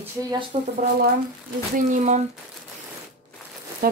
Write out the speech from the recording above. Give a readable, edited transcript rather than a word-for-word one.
Я что-то брала из денима.